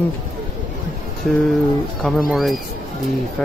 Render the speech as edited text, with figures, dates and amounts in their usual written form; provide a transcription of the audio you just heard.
To commemorate the